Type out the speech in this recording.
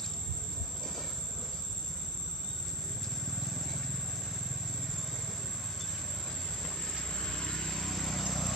(no speech)